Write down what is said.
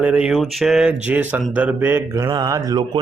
રહ્યું છે, જે સંદર્ભે ઘણા લોકો.